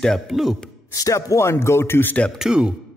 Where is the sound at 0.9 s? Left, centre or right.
Left.